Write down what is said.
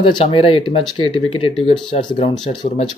இந்த Sameera 8 மேட்ச்க்கு 8 wicket 8 wicket stats ground stats ஒரு match.